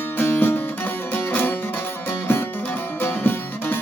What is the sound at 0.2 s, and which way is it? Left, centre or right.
Music, left.